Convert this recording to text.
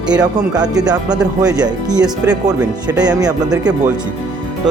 এরকম গাছ যদি আপনাদের হয়ে যায় কি স্প্রে করবেন সেটাই আমি আপনাদেরকে বলছি। তো।